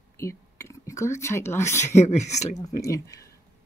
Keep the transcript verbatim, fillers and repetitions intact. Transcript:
You, you've got to take life seriously, haven't you?